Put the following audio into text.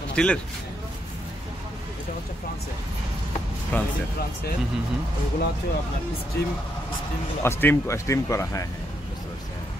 স্টিলের? এটা হচ্ছে ফ্রান্সের। ফ্রান্সের। ফ্রান্সের। ওগুলো হচ্ছে আপনার স্টিম করা। হ্যাঁ হ্যাঁ, বুঝতে পারছি। হ্যাঁ।